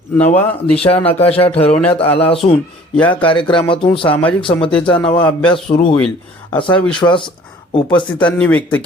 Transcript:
नवा दिशा नकाशा ठरवण्यात आला असून या कार्यक्रमातून सामाजिक समतेचा नवा अभ्यास सुरू होईल, असा विश्वास उपस्थितांनी व्यक्त केला.